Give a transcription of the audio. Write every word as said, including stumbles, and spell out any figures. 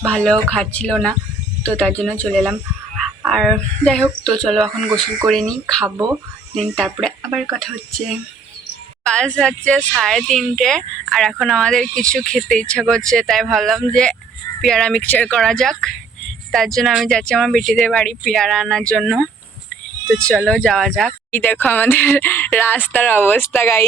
ভালো খাচ্ছিল না, তো তার জন্য চলে এলাম। আর যাই হোক, তো চলো এখন গোসল করে নিই, খাবো, দেন তারপরে আবার কথা হচ্ছে। বাস হচ্ছে সাড়ে তিনটে, আর এখন আমাদের কিছু খেতে ইচ্ছা করছে, তাই ভাবলাম যে পেয়ারা মিক্সচার করা যাক। তার জন্য আমি যাচ্ছি আমার বেটিদের বাড়ি পেয়ারা আনার জন্য। তো চলো যাওয়া যাক। এই দেখো আমাদের রাস্তার অবস্থা গাই।